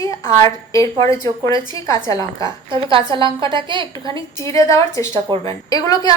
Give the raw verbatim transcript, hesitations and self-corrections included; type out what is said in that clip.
আর এরপরে যোগ করেছি কাঁচা লঙ্কা। তবে কাঁচা লঙ্কাটাকে একটুখানি চিড়ে দেওয়ার চেষ্টা করবেন। এগুলোকে।